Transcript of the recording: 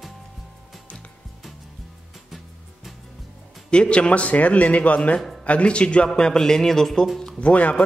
एक चम्मच शहद लेने के बाद में अगली चीज़ जो आपको यहाँ पर लेनी है दोस्तों वो यहाँ पर।